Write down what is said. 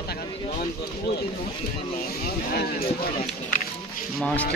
মাছ।